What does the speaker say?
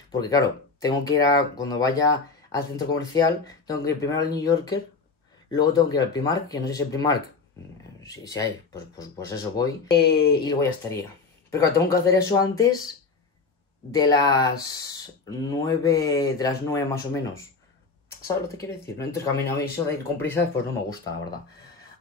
Porque claro, tengo que ir a, cuando vaya al centro comercial, tengo que ir primero al New Yorker, luego tengo que ir al Primark, que no sé si el Primark, si hay, pues eso voy. Y luego ya estaría. Pero claro, tengo que hacer eso antes de las 9, de las 9 más o menos. ¿Sabes lo que te quiero decir? ¿No? Entonces, a mí eso de ir con prisas, pues no me gusta, la verdad.